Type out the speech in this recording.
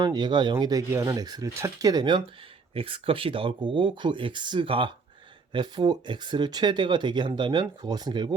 얘가 0이 되게 하는 x를 찾게 되면 x값이 나올 거고 그 x가 fx를 최대가 되게 한다면 그것은 결국